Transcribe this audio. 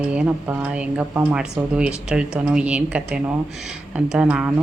ಏನಪ್ಪ, ಹೆಂಗಪ್ಪ ಮಾಡಿಸೋದು, ಎಷ್ಟು ಅಳ್ತಾನೋ, ಏನು ಕತೆನೋ ಅಂತ ನಾನು.